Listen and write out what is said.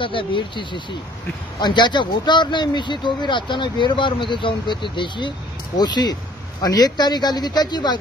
त्या बीरची शिशी आणि ज्याच्या बोटावर नाही मिशी तो बी रातच्यानं बेरबारमध्ये जाऊन पेते देशी ओशी. आणि 1 तारीख आली की त्याची बायको.